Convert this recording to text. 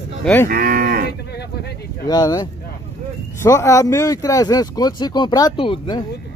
Hein? Já, né? Só a 1.300 conto se comprar tudo, né?